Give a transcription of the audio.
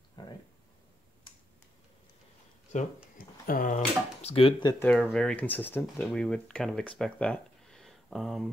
All right. So it's good that they're very consistent, that we would kind of expect that.